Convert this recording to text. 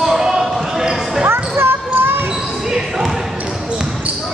Arms up, White!